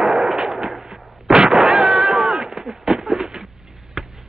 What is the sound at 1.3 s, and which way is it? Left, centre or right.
Cat, centre.